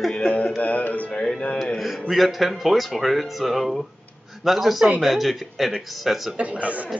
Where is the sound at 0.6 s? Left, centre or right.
Left.